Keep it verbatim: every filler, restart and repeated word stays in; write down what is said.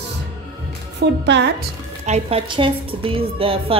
Food part, I purchased these, the.